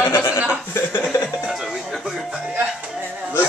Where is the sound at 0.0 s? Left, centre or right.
Left.